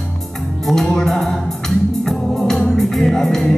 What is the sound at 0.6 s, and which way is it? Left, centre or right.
Music, centre.